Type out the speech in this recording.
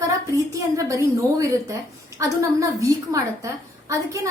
ಪ್ರೀತಿ ಅಂದ್ರೆ ಬರೀ ನೋವಿರುತ್ತೆ, ಅದು ನಮ್ಮನ್ನ ವೀಕ್ ಮಾಡುತ್ತೆ. ಅದಕ್ಕೆ.